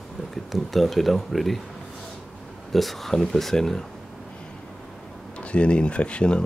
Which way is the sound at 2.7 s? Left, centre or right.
Centre.